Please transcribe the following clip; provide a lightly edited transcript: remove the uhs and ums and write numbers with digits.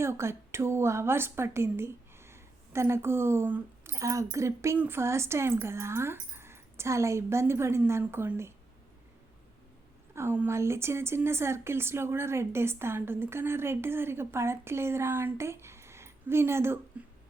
ఒక 2 అవర్స్ పట్టింది తనకు. ఆ gripping first time కదా, చాలా ఇబ్బంది పడింది అనుకోండి. మళ్ళీ చిన్న చిన్న సర్కిల్స్లో కూడా రెడ్ వేస్తూ ఉంటుంది, కానీ ఆ రెడ్ సరిగ్గా పడట్లేదురా అంటే వినదు.